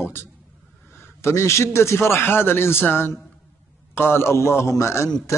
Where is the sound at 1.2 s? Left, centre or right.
Left.